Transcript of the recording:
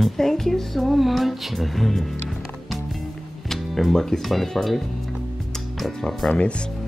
Thank you so much. Remember kiss on the forehead? That's my promise.